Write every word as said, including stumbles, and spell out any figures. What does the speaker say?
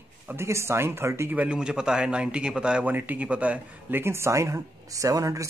अब देखिए sine thirty की वैल्यू मुझे पता है, नाइन्टी की पता है, वन एट्टी की पता है, लेकिन sine seven hundred.